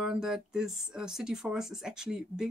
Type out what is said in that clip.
That this city forest is actually bigger.